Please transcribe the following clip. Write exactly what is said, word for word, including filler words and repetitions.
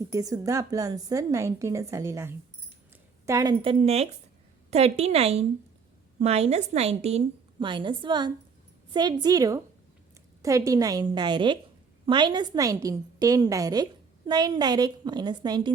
इथे सुद्धा आपलं आन्सर नाईन्टीनच आलेलं आहे. त्यानंतर next, thirty nine minus nineteen minus one, set zero. Thirty nine direct, minus nineteen ten direct, nine direct, minus nineteen.